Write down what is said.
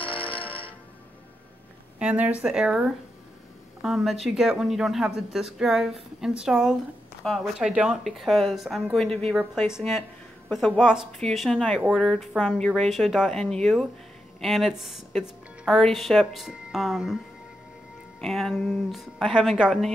And there's the error that you get when you don't have the disk drive installed, which I don't because I'm going to be replacing it with a Wasp Fusion I ordered from eurasia.nu, and it's already shipped, and I haven't gotten it.